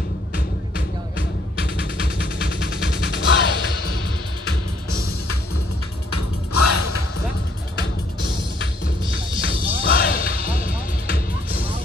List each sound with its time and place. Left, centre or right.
1.6 s music: left
6.1 s music: left
9.0 s music: centre
9.8 s basketball bounce: left
10.5 s music: left